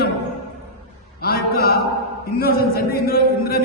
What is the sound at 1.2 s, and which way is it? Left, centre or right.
A man's voice, left.